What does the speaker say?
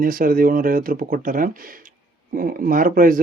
15,750 ರೂಪಾಯಿ ಕೊಟ್ಟಾರ. ಮಾರು ಪ್ರೈಸ್.